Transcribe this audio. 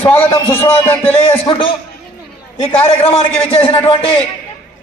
స్వాగతం సుస్వాగతం తెలియజేసుకుంటూ ఈ కార్యక్రమానికి విచ్చేసినటువంటి.